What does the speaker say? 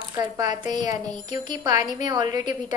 कर पाते हैं या नहीं, क्योंकि पानी में ऑलरेडी